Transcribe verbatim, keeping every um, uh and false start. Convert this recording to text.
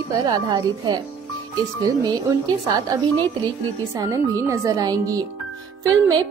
पर आधारित है। इस फिल्म में उनके साथ अभिनेत्री कृति सैनन भी नजर आएंगी। फिल्म में।